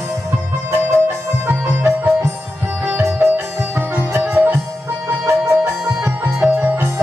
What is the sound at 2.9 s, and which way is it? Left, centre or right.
Music, right.